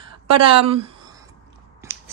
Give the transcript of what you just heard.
But,